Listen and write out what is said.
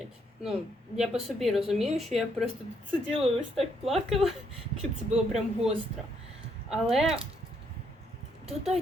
Ну, я по собі розумію, що я просто тут сиділа, ось так плакала, щоб це було прям гостро. Але тут.